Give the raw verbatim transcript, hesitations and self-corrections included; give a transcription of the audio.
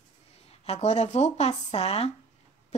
Agora, vou passar.